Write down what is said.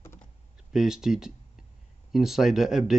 Paste it inside the update.